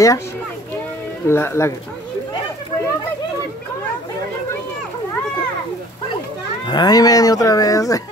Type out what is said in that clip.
Ay, Manny, otra vez.